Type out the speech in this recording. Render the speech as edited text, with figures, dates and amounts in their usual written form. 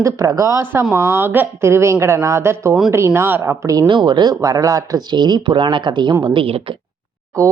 பிரகாசமாக திருவேங்கடநாதர் தோன்றினார் அப்படின்னு ஒரு வரலாற்று செய்தி, புராண கதையும் வந்து இருக்கு.